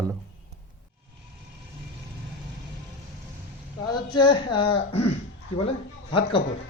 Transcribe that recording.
কাজ হচ্ছে কি বলে ভাত কাপড়।